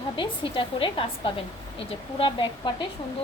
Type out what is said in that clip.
ভাবে ছিটা করে কাজ পাবেন। এই যে পুরা ব্যাক পার্টে সুন্দর।